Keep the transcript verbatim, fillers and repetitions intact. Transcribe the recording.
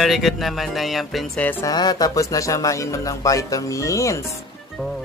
Very good naman na yan, prinsesa. Tapos na siya mainom ng vitamins.